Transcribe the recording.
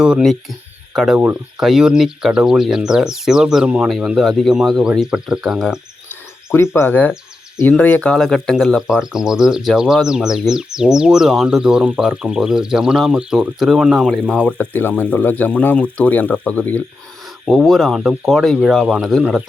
கையூர்னிக் கடவுள் என்ற சிவபெருமானை அதிகமாக வழிபட்டிருக்காங்க. குறிப்பாக இன்றைய காலகட்டங்களில் பார்க்கும்போது ஜவ்வாது மலையில் ஒவ்வொரு ஆண்டுதோறும் பார்க்கும்போது ஜமுனாமுத்தூர், திருவண்ணாமலை மாவட்டத்தில் அமைந்துள்ள ஜமுனாமுத்தூர் என்ற பகுதியில் ஒவ்வொரு ஆண்டும் கோடை விழாவானது நடத்த.